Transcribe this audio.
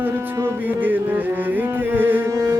ছবি গেলে কে।